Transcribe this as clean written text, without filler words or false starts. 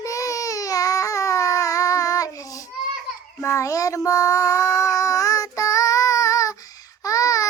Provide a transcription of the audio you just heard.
দুনিয়ায় মায়ের মতো।